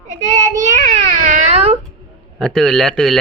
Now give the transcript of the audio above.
เดือนนี้หาว ตื่นแล้วตื่นแล้ว